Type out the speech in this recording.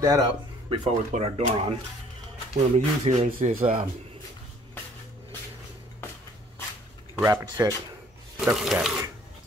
That up before we put our door on. What I'm gonna use here is this rapid set surface patch.